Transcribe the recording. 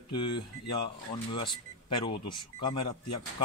Löytyy ja on myös peruutuskamerat ja.